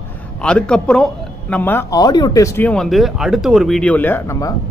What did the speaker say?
அதுக்கப்புறம் நம்ம ஆடியோ டெஸ்ட்டையும் வந்து அடுத்த ஒரு வீடியோவில் நம்ம